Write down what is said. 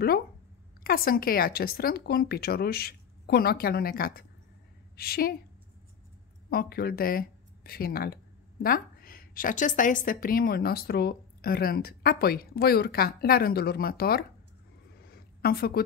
Ca să închei acest rând cu un picioruș, cu un ochi alunecat și ochiul de final. Da? Și acesta este primul nostru rând. Apoi voi urca la rândul următor. Am făcut